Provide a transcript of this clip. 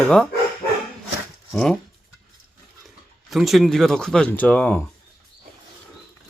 얘가? 어? 등치는 네가 더 크다 진짜.